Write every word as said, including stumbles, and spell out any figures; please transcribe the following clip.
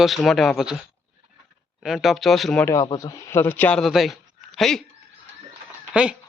वासरू मोठ्या मापाचं, टॉपचं वासरू मोठ्या मापाचं. आता चार दात आहे. है है.